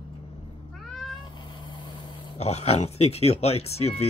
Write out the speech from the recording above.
Oh, I don't think he likes you being.